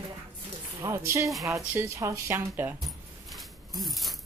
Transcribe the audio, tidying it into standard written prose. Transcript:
好吃好吃，超香的。